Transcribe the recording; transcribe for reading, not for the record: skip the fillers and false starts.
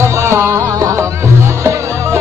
(no speech)